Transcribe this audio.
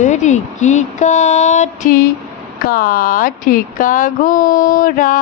लकड़ी की काठी, काठी का घोड़ा।